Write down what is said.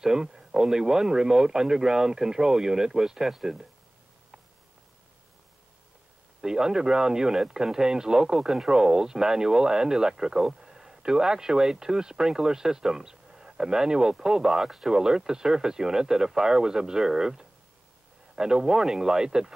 Only one remote underground control unit was tested. The underground unit contains local controls, manual and electrical, to actuate two sprinkler systems, a manual pull box to alert the surface unit that a fire was observed, and a warning light that